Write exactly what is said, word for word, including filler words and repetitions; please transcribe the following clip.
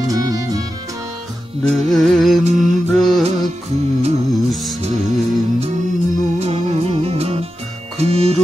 連絡船の黒。